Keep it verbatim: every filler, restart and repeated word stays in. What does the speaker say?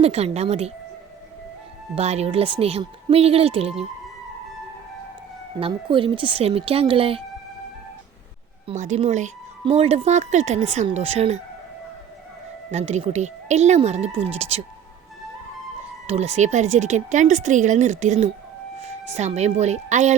ഒന്ന് കണ്ടാ മതി. ഭാര്യയോടുള്ള സ്നേഹം മിഴികളിൽ തെളിഞ്ഞു. നമുക്ക് ഒരുമിച്ച് ശ്രമിക്കാം അങ്കിളെ. മതി മോളെ, മോളുടെ വാക്കുകൾ തന്നെ സന്തോഷാണ്. നന്ദിനിക്കുട്ടി എല്ലാം മറന്ന് പുഞ്ചിരിച്ചു. തുളസിയെ പരിചരിക്കാൻ രണ്ട് സ്ത്രീകളെ നിർത്തിയിരുന്നു. സമയം പോലെ അയാൾ.